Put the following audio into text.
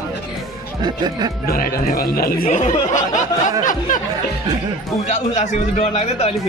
डराइ डराइ भन्दा ऊ हाँसेपछि डर लाग्दै त अहिले।